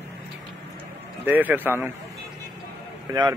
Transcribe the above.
دے فیر سانوں 50۔